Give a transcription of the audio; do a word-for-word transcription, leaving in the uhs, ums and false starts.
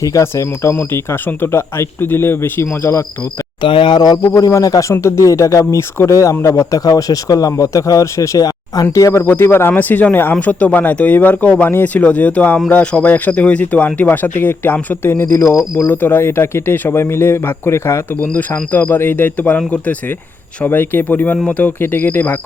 ঠিক আছে মোটামুটি। কাসন্তটা আরেকটু দিলে বেশি মজা লাগতো, তাই আর অল্প পরিমাণে কাসন্ত দিয়ে এটাকে মিক্স করে আমরা ভর্তা খাওয়া শেষ করলাম। ভর্তা খাওয়ার শেষে আন্টি আবার প্রতিবার আমের সিজনে আমসত্ত্ব বানায়, তো এইবারকেও বানিয়েছিল। যেহেতু আমরা সবাই একসাথে হয়েছি, তো আন্টি বাসা থেকে একটি আমসত্ত্ব এনে দিল, বললো তোরা এটা কেটে সবাই মিলে ভাগ করে খা। তো বন্ধু শান্ত আবার এই দায়িত্ব পালন করতেছে, সবাইকে পরিমাণ মতো কেটে কেটে ভাগ।